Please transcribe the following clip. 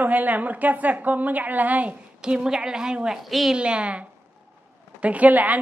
Helaa markaasaa koo magac lahay, kii magac lahay waa ciila. Tan kale.